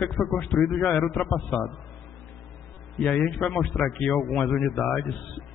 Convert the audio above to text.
Que foi construído já era ultrapassado. E aí a gente vai mostrar aqui algumas unidades.